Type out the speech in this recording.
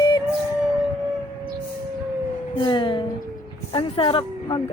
Eh, ang sarap mag.